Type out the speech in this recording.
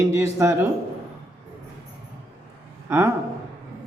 ఏం చేస్తారు?